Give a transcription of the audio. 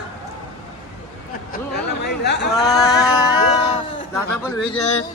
दादा पण व्हेज आहे.